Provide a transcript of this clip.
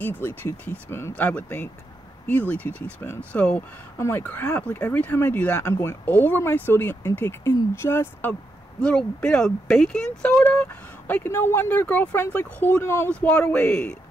Easily 2 teaspoons, I would think. Easily 2 teaspoons. So I'm like, crap, like every time I do that, I'm going over my sodium intake in just a little bit of baking soda. Like, no wonder girlfriend's like holding all this water weight.